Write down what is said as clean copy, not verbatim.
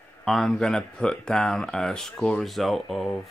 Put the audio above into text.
I'm going to put down a score result of